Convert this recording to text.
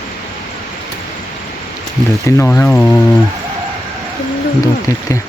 Ntawm tej no thiab os. Ntau tiag tiag.